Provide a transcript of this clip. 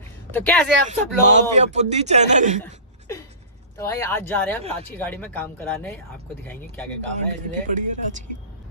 तो कैसे आप सब लोग? Mafia पुद्दी channel. तो भाई आज जा रहे हैं हम राज की गाड़ी में काम कराने, आपको दिखाएंगे क्या क्या काम है। इसलिए पड़ी है राज की।